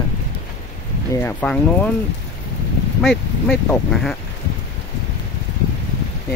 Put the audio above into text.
เนี่ยฝั่งโน้น ไม่ตกนะฮะ